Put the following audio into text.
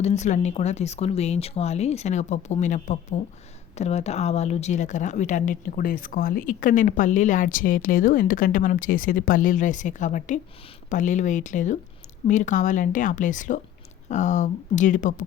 దినుసులు అన్నీ కూడా తీసుకొని వేయించుకోవాలి. శనగపప్పు, మినప్పప్పు, తర్వాత ఆవాలు, జీలకర్ర వీటన్నిటిని కూడా వేసుకోవాలి. ఇక్కడ నేను పల్లీలు యాడ్ చేయట్లేదు, ఎందుకంటే మనం చేసేది పల్లీలు రైసే కాబట్టి పల్లీలు వేయట్లేదు. మీరు కావాలంటే ఆ ప్లేస్లో జీడిపప్పు.